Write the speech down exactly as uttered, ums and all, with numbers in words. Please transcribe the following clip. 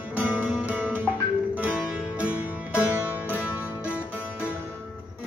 (no speech)